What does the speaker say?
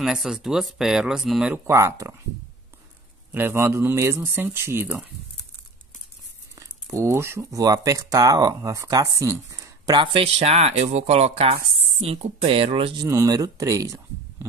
Nessas duas pérolas, número 4, levando no mesmo sentido. Puxo, vou apertar, ó, vai ficar assim. Pra fechar, eu vou colocar 5 pérolas de número 3.